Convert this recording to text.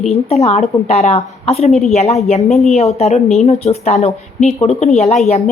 ఇంతలా ఆడుకుంటారా? అసలు మీరు ఎలా ఎమ్మెల్యే అవుతారో నేను చూస్తాను. నీ కొడుకుని ఎలా